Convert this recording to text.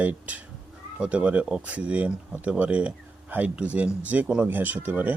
হতে পারে অক্সিজেন, হতে পারে হাইড্রোজেন, যে কোনো গ্যাস হতে পারে।